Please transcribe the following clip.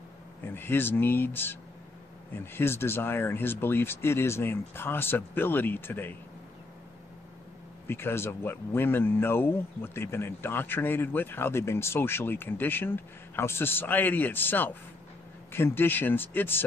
and his needs and his desire and his beliefs, it is an impossibility today because of what women know, what they've been indoctrinated with, how they've been socially conditioned, how society itself conditions itself.